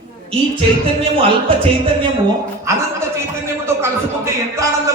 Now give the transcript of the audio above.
ఈ చైతన్యము, అల్ప చైతన్యము అనంత చైతన్యముతో కలుసుకుంటే ఎంత ఆనందం.